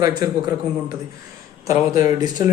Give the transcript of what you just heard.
ఫ్రాక్చర్కి ఒక రకంగా ఉంటుంది. తర్వాత డిస్టల్.